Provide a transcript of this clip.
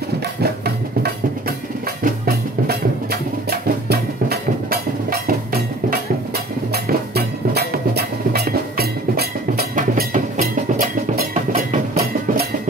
(no speech)